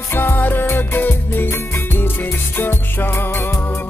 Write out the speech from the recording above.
Father gave me this instruction.